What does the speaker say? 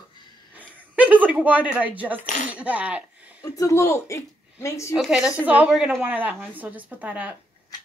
It is like, why did I just eat that? It's a little, it makes you. Okay, this is all we're going to want of that one, so just put that up.